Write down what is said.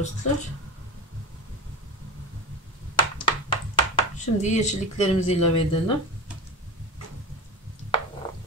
Dostlar. Şimdi yeşilliklerimizi ilave edelim.